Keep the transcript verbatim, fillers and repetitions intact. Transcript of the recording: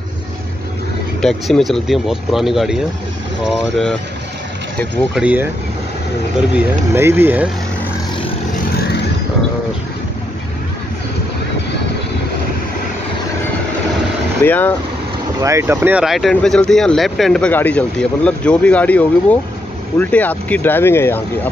Taxi में चलती हैं, बहुत पुरानी गाड़ी है। और एक वो खड़ी है, उधर भी है, नई भी है। भैया राइट, अपने यहाँ राइट हैंड पे चलती है, यहाँ लेफ्ट हैंड पे गाड़ी चलती है। मतलब जो भी गाड़ी होगी वो उल्टे हाथ की ड्राइविंग है यहाँ की।